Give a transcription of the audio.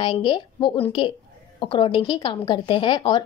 आएंगे वो उनके अकॉर्डिंग ही काम करते हैं और।